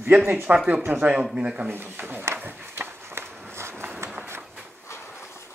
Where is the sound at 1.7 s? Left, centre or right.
Right.